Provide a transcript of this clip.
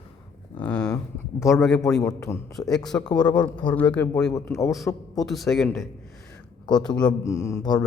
ভরবেগের পরিবর্তন। So x অক্ষ বরাবর ভরবেগের পরিবর্তন অবশ্য প্রতি সেকেন্ডে কতগুলো ভরবেগ।